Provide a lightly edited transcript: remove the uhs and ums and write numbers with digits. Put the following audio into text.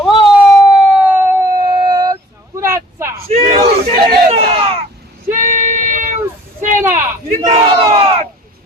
आवाज कुणाचा? शिवसेना. शिवसेना जिंदाबाद.